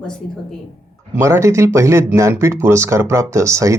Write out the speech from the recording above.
उपस्थित होते. मराठीतील पहिले ज्ञानपीठ पुरस्कारप्राप्त साहित्य.